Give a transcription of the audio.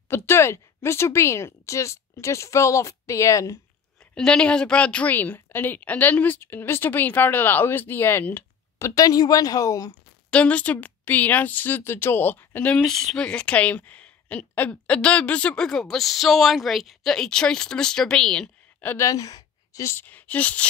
But then Mr. Bean just fell off the end. And then he has a bad dream, and then Mr. Bean found out that it was the end. But then he went home. Then Mr. Bean answered the door, and then Mrs. Wicket came, and then Mr. Wicket was so angry that he chased Mr. Bean, and then just